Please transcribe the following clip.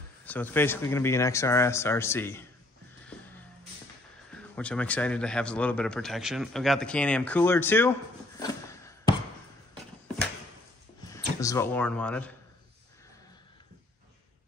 So it's basically gonna be an XRS RC, which I'm excited to have a little bit of protection. I've got the Can-Am cooler too. This is what Lauren wanted.